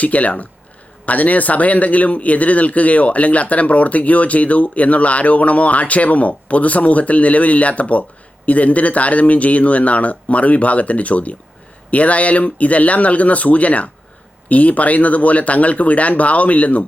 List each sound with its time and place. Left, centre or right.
0.0 s speech: left